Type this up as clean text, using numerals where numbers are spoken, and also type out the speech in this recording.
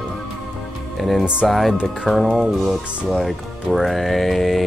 And inside the kernel looks like brain.